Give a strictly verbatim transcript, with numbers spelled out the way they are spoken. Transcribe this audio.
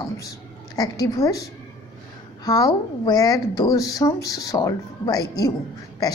Active voice, how were those sums solved by you?